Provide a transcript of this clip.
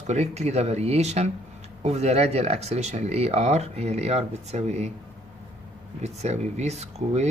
Correctly the variation of the radial acceleration ال AR. هي ال AR بتساوي إيه؟ بتساوي V square.